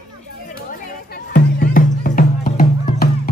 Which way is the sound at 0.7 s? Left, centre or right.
Left.